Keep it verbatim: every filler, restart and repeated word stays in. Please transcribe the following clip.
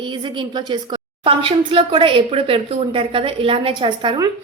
ఈజీగా ఇంట్లో చేసుకో. ఫంక్షన్స్ లో కూడా ఎప్పుడు పెడుతూ ఉంటారు కదా, ఇలానే చేస్తారు.